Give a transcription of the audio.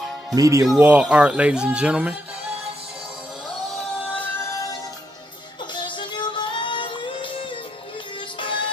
Media wall art, ladies and gentlemen.